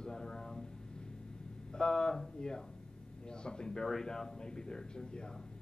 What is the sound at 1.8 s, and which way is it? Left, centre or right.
A man's voice, centre.